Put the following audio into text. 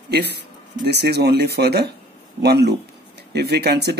If this is only for the one loop. If we consider